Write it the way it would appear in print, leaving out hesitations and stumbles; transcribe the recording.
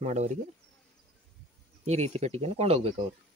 ಮಾಡೋರಿಗೆ ಈ ರೀತಿ ಪೆಟ್ಟಿಗೆಯನ್ನು ಕೊಂಡೋಗ್ಬೇಕು ಅವರು.